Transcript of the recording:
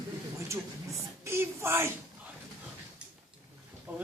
Мальчук, співай!